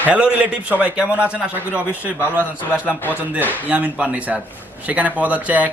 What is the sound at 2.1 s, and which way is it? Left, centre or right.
Speech, left.